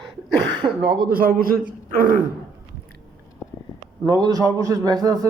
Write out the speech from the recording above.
নগদে সর্বশেষ মেসেজ আছে।